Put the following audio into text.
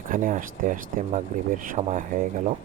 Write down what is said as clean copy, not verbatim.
এখানে আসতে আসতে মাগরিবের সময় হয়ে গেল।